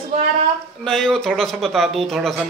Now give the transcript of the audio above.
बार आप? नहीं, वो थोड़ा सा बता दो, थोड़ा सा।